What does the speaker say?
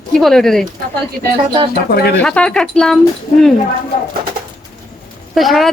কি বলে ওটা রে, সাঁতার কাটলাম। তো সারা।